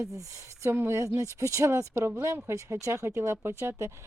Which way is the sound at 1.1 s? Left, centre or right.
Right.